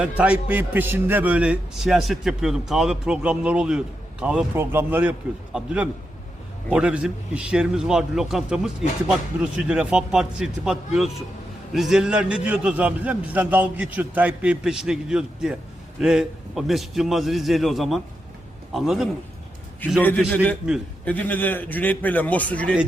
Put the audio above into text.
Ben Tayyip Bey'in peşinde böyle siyaset yapıyordum. Kahve programları oluyordu. Kahve programları yapıyorduk. Abdülhamit. Orada bizim iş yerimiz vardı, lokantamız, irtibat bürosuydu. Refah Partisi irtibat bürosu. Rizeliler ne diyordu o zaman bizden? Bizden dalga geçiyordu. Tayyip Bey'in peşine gidiyorduk diye. O Mesut Yılmaz Rizeli o zaman. Anladın mı? Biz Şimdi onun peşine gitmiyorduk. Edirne'de Cüneyt Bey'le Moslu Cüneyt.